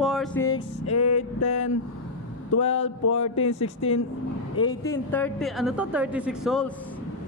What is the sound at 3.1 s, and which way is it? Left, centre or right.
Speech, centre.